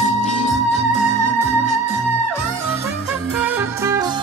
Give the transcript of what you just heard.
(no speech)